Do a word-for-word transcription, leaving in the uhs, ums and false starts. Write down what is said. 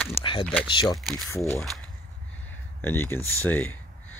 Had that shot before, and you can see.